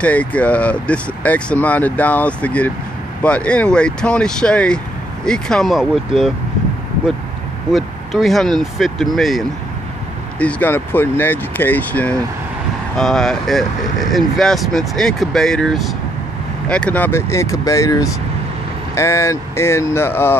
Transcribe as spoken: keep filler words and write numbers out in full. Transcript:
Take uh, this X amount of dollars to get it. But anyway, Tony Hsieh, he come up with the with with three hundred fifty million. He's gonna put in education, uh, investments, incubators, economic incubators, and in uh,